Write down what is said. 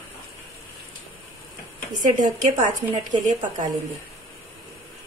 इसे ढक के 5 मिनट के लिए पका लेंगे।